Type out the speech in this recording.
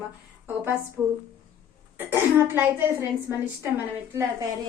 ఒక పసుపు అట్లా అవుతుంది ఫ్రెండ్స్. మన ఇష్టం, మనం ఎట్లా తయారు.